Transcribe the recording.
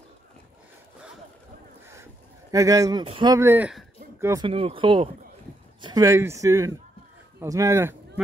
Yeah guys, we'll probably go for another call very soon. I was mad.